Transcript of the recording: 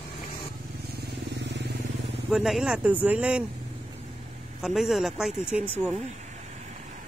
Vừa nãy là từ dưới lên, còn bây giờ là quay từ trên xuống.